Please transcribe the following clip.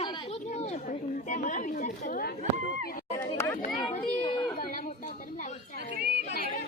गळा मोठा होता ना.